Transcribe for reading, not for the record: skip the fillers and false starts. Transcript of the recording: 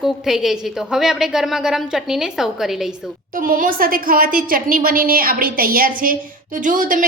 Cook થઈ ગઈ છે. તો હવે આપણે ગરમા ગરમ ચટણીને સર્વ કરી લઈશું. તો મોમોઝ સાથે ખવાતી ચટણી બનીને આપણી તૈયાર છે. તો જો તમે